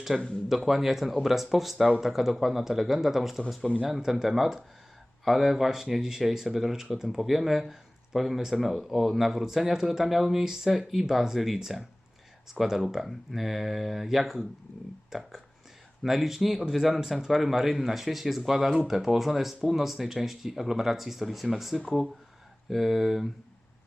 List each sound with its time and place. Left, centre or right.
0.1 s speech: centre